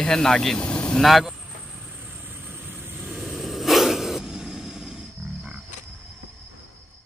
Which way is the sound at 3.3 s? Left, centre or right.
Centre.